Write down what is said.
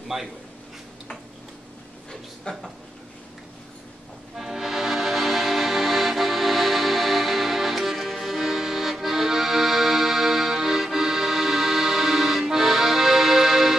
My way. Oops.